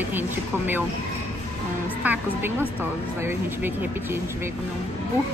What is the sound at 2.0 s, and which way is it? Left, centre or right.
Speech, centre.